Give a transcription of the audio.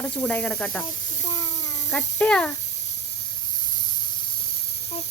ചൂടായി കിടക്കാട്ടോ. കട്ടയാ.